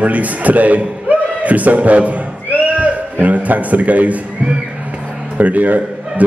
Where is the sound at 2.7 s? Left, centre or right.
Right.